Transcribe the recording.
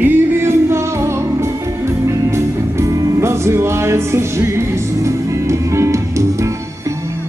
Именно он называется жизнь.